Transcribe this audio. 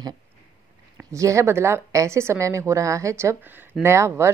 हैं। यह बदलाव ऐसे समय में हो रहा है जब नया वर्ष।